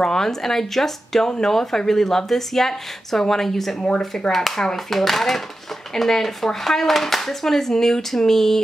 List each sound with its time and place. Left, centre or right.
0.0 s speech: centre
4.6 s speech: centre
4.9 s speech: centre